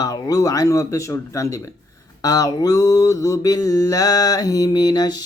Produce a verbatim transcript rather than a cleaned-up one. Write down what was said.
আউ আইন ওয়া পেশ টান দিবেন। আউযু বিল্লাহি মিনাশ।